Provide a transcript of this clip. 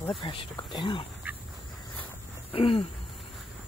Blood pressure to go down.